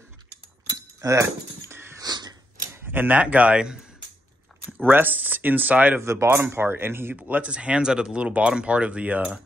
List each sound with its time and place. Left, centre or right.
1.0 s speech: right
1.7 s wheeze: right
2.0 s a sound: right
2.9 s speech: right
4.6 s speech: right
5.9 s speech: right
7.2 s speech: right